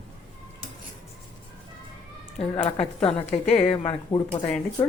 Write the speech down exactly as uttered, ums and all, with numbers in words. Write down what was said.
అలా కత్తితో అన్నట్లయితే మనకు ఊడిపోతాయండి. చూడండి.